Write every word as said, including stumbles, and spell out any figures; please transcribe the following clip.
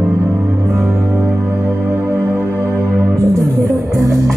Yo te quiero tanto.